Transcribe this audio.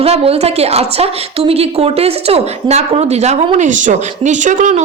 বলতে থাকে, আচ্ছা তুমি কি কোর্টে এসেছো না কোনো দ্বিধাগমনে এসেছো? নিশ্চয়ই কোনো।